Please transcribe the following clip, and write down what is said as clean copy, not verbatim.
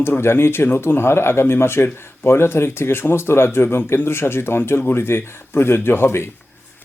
মন্ত্রক জানিয়েছে, নতুন হার আগামী মাসের 1 তারিখ থেকে সমস্ত রাজ্য এবং কেন্দ্রশাসিত অঞ্চলগুলিতে প্রযোজ্য হবে।